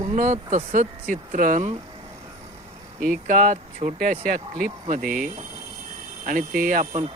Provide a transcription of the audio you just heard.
पूर्ण तसंच चित्रण एका छोट्याशा क्लिपमध्ये आणि ते आपण.